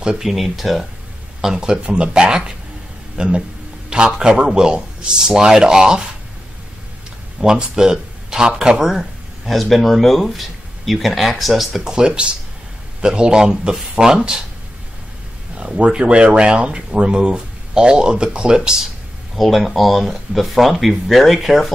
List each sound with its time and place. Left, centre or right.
0.0 s speech: centre
0.3 s speech: centre
1.4 s a man's voice: centre
7.3 s speech: centre
11.8 s a man's voice: centre
15.5 s speech: centre
19.3 s speech: centre